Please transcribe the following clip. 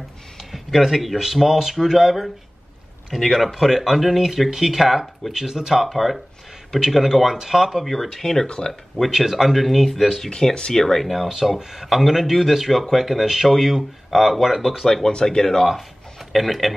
You're gonna take your small screwdriver and you're gonna put it underneath your keycap, which is the top part, but you're gonna go on top of your retainer clip, which is underneath this. You can't see it right now. So I'm gonna do this real quick and then show you what it looks like once I get it off and